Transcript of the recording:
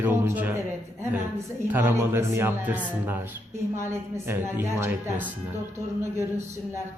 Olunca evet, hemen bize ihmal taramalarını etmesinler. yaptırsınlar. İhmal etmesinler. Evet, ihmal gerçekten etmesinler. Doktoruna görünsünler.